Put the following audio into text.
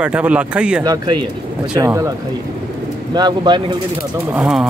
बैठा है वो लाखा ही है? लाखा ही है। अच्छा। लाखा ही है। मैं आपको बाहर निकल के दिखाता हूँ। हाँ।